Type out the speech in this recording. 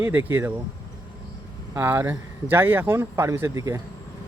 দেখিয়ে দেবো। আর যাই এখন ফার্মেসির দিকে।